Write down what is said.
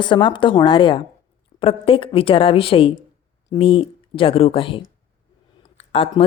समाप्त होणाऱ्या प्रत्येक विचाराविषयी मी जागरूक आहे. आत्म.